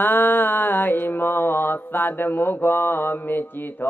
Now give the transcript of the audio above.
အံၤမီၤ သးတမူခီမ့ၢ်စံထီ